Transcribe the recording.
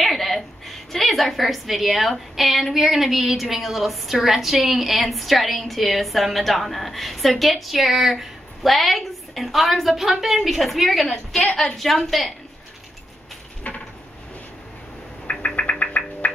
Meredith. Today is our first video, and we are going to be doing a little stretching and strutting to some Madonna. So get your legs and arms a pumping because we are going to get a jump in.